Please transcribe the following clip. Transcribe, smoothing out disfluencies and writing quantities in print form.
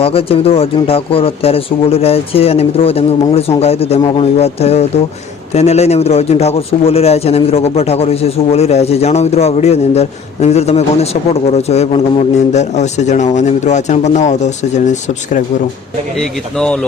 સ્વાગત છે મિત્રો. અર્જુન ઠાકોર અત્યારે શું બોલી રહ્યા છે અને મિત્રો, તેમનું બંગડી સોંગ આવ્યું હતું, તેમાં પણ વિવાદ થયો હતો. તેને લઈને મિત્રો, અર્જુન ઠાકોર શું બોલી રહ્યા છે અને મિત્રો, ગબ્બર ઠાકોર વિશે શું બોલી રહ્યા છે, જાણો મિત્રો આ વિડીયોની અંદર. અને મિત્રો, તમે કોને સપોર્ટ કરો છો એ પણ કમેન્ટની અંદર અવશ્ય જણાવો. અને મિત્રો, આ ચેનલ પર ન હો તો અવશ્ય ચેનલ સબસ્ક્રાઈબ કરો. એ ગીતનો.